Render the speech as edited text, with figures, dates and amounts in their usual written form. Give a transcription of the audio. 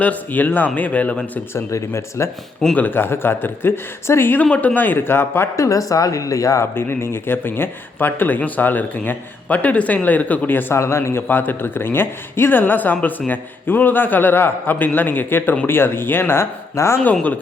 Colours எல்லாமே Velavan silks and ரெடிமேட்ஸில் உங்களுக்காக காத்திருக்கு. சரி, இது மட்டும்தான் இருக்கா, பட்டில் சால் இல்லையா அப்படின்னு நீங்கள் கேட்பீங்க. பட்டுலையும் சால் இருக்குங்க. பட்டு டிசைனில் இருக்கக்கூடிய சாலை தான் நீங்கள் பார்த்துட்டு இருக்கிறீங்க. இதெல்லாம் சாம்பிள்ஸுங்க. இவ்வளோ தான் கலரா அப்படின்லாம் நீங்கள் கேட்டுற முடியாது. ஏன்னா நாங்கள் உங்களுக்கு